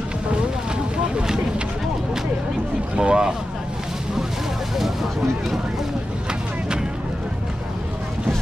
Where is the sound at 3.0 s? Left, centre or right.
Right.